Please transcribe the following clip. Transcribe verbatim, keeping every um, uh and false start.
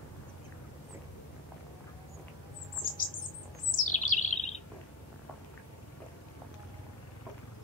(no speech)